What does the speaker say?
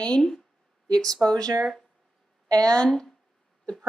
The exposure, and the